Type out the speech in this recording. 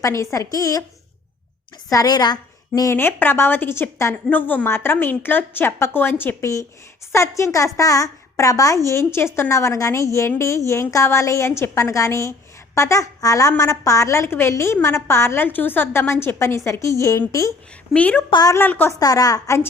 అనేసరికి సరేరా నేనే ప్రభావతికి చెప్తాను, నువ్వు మాత్రం ఇంట్లో చెప్పకు అని చెప్పి సత్యం కాస్త ప్రభా ఏం చేస్తున్నావు అనగానే ఏంటి ఏం కావాలి అని చెప్పాను కానీ పద అలా మన పార్లర్కి వెళ్ళి మన పార్లర్ చూసొద్దామని చెప్పనేసరికి ఏంటి మీరు పార్లర్కి వస్తారా అని.